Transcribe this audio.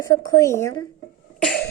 Koyayım.